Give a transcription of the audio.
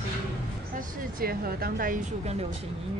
它是结合当代艺术跟流行音。